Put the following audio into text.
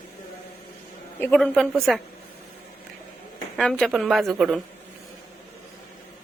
इकडून पण पुसा, आमच्या पण बाजूकडून.